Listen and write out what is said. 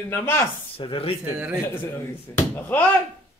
נמס. Se derrite. Se derrite. נכון?